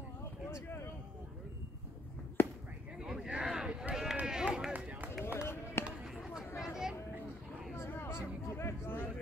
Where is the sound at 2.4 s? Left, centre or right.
Left.